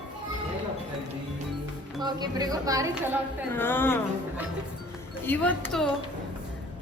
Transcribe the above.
ಇಬ್ರಿಗೂ ಭಾರಿ ಚಲೋ ಆಗ್ತಾ. ಇವತ್ತು.